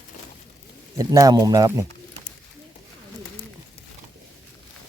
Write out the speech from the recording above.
เฮ็ดหน้ามุมนะครับนี่